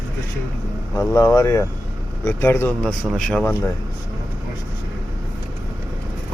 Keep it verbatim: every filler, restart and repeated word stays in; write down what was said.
Vallahi var ya. Öperdi ondan sonra Şaban dayı. Saat kaçtı şey?